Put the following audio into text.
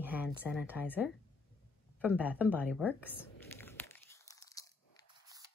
Hand sanitizer from Bath & Body Works.